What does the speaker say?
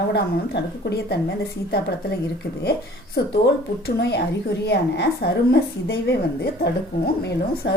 வரவிடாமலும் தடுக்கக்கூடிய தன்மை இந்த சீத்தாப்பழத்தில் இருக்குது. ஸோ தோல் புற்றுநோய் அறிகுறியான சரும சிதைவை வந்து தடுக்கும். மேலும்